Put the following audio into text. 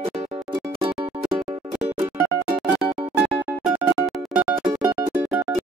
(no speech)